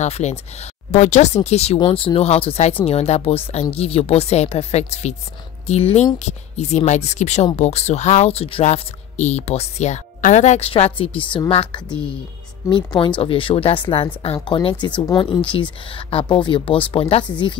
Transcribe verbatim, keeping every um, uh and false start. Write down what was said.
half length. But just in case you want to know how to tighten your underbust and give your bustier a perfect fit, the link is in my description box to how to draft a bustier. Another extra tip is to mark the midpoint of your shoulder slant and connect it to one inches above your bust point. That is if